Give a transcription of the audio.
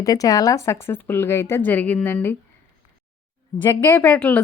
అయితే చాలా సక్సెస్ఫుల్గా అయితే జరిగిందండి. జగ్గయ్యపేటలో.